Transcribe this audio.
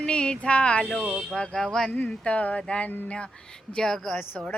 झालो भगवंत धन्य. जग सोड.